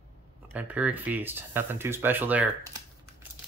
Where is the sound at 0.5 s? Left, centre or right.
Centre.